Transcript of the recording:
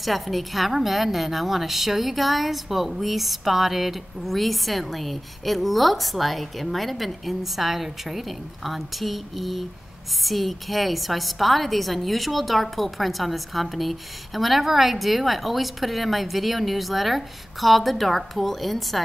Stephanie Kammerman, and I want to show you guys what we spotted recently. It looks like it might have been insider trading on TECK. So I spotted these unusual dark pool prints on this company, and whenever I do, I always put it in my video newsletter called the Dark Pool Insight.